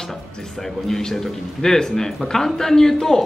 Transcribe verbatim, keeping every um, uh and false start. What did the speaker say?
した。実際こう入院してる時に。でですね、まあ、簡単に言うと。